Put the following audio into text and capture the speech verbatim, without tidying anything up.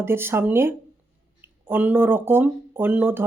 সামনে অন্য রকম অন্য।